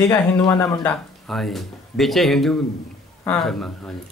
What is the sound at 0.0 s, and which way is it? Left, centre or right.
Speech, centre.